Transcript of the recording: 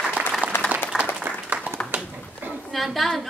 Nadal.